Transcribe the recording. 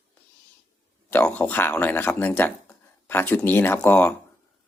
จะออกขาวๆหน่อยนะครับ เนื่องจากพระชุดนี้นะครับก็